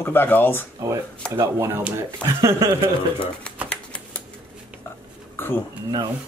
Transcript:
Welcome back, Alls. Oh wait, I got one L back. Cool. No.